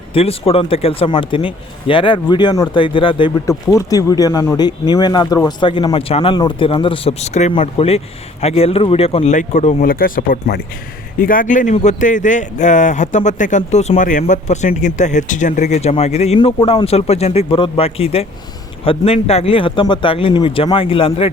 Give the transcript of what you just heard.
ತಿಳಿಸ್ಕೊಡೋಂಥ ಕೆಲಸ ಮಾಡ್ತೀನಿ. ಯಾರ್ಯಾರು ವೀಡಿಯೋ ನೋಡ್ತಾ ಇದ್ದೀರಾ, ದಯವಿಟ್ಟು ಪೂರ್ತಿ ವೀಡಿಯೋನ ನೋಡಿ. ನೀವೇನಾದರೂ ಹೊಸದಾಗಿ ನಮ್ಮ ಚಾನಲ್ ನೋಡ್ತೀರಾ ಅಂದರೆ ಸಬ್ಸ್ಕ್ರೈಬ್ ಮಾಡ್ಕೊಳ್ಳಿ. ಹಾಗೆ ಎಲ್ಲರೂ ವೀಡಿಯೋಕ್ಕೊಂದು ಲೈಕ್ ಕೊಡುವ ಮೂಲಕ ಸಪೋರ್ಟ್ ಮಾಡಿ. ಈಗಾಗಲೇ ನಿಮ್ಗೆ ಗೊತ್ತೇ ಇದೆ, 19ನೇ ಕಂತು ಸುಮಾರು 80%ಗಿಂತ ಹೆಚ್ಚು ಜನರಿಗೆ ಜಮಾ ಆಗಿದೆ. ಇನ್ನೂ ಕೂಡ ಒಂದು ಸ್ವಲ್ಪ ಜನರಿಗೆ ಬರೋದು ಬಾಕಿ ಇದೆ. 18 ಆಗಲಿ 19 ಆಗಲಿ ನಿಮಗೆ ಜಮಾ ಆಗಿಲ್ಲ ಅಂದರೆ.